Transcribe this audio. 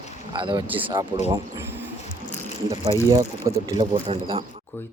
அதை வச்சு சாப்பிடுவோம். இந்த பையை குப்பை தொட்டியில் போட்ட வேண்டியதான். कोई।